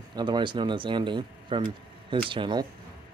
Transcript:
otherwise known as Andy, from his channel.